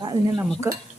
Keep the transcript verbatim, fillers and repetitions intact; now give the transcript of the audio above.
അതിനെ നമുക്ക്.